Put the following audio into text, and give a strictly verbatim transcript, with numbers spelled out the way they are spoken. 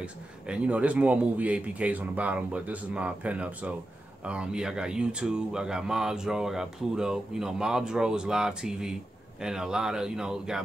And you know, there's more movie A P Ks on the bottom, but this is my pen up. So um, yeah, I got YouTube, I got Mobdro, I got Pluto. You know, Mobdro is live T V, and a lot of, you know, got